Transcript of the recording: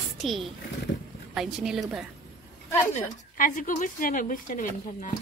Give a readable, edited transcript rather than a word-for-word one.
लायनोसै नै लोगोफोर। खासिखौ बेसे जाबाय, बेसे जाबाय ओंखारना।